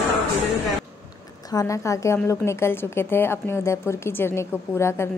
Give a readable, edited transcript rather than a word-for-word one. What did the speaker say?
खाना खा के हम लोग निकल चुके थे अपनी उदयपुर की जर्नी को पूरा करने।